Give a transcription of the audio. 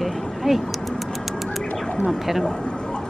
Hey, I'm gonna pet him.